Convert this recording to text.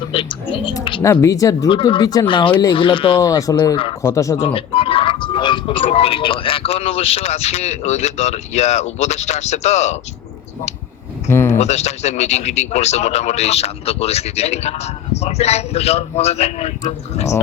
না, বিচার দ্রুত বিচার না হইলে এগুলো তো আসলে হতাশাজনক। এখন অবশ্য আজকে ওই যে ধর ইয়া উপদেষ্টা আসছে তো, উপদেষ্টা আসছে, মিটিং টিটিং করছে, মোটামুটি শান্ত পরিস্থিতি। ও।